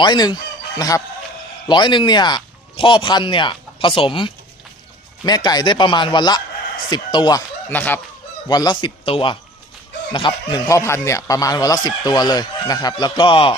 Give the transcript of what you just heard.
100นะครับ100เนี่ยพ่อพันธุ์เนี่ยผสม แม่ไก่ได้ประมาณวันละ10ตัวนะครับวันละ10ตัว นะครับหนึ่งพ่อพันธุ์เนี่ยประมาณวันละ10ตัวเลยนะครับแล้วก็